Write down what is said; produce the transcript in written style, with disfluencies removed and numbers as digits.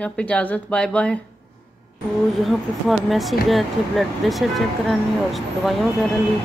यहाँ पे इजाज़त, बाय बाय। तो यहाँ पे फार्मेसी गए थे blood pressure check कराने और दवाइयाँ वगैरह ली।